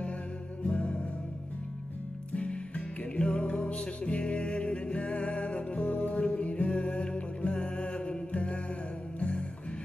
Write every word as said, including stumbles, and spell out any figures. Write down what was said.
Calma, que no se pierde nada por mirar por la ventana.